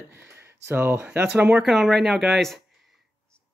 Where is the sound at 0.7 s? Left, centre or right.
Right.